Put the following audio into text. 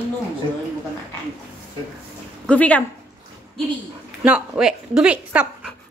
Minum, Bun, bukan makan. Goofy, come. Gibi. No, wait. Goofy, stop.